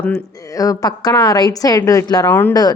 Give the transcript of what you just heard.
పక్కన right side ఇట్లా round.